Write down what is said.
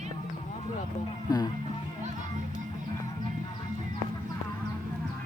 อ๋อ บวบบ่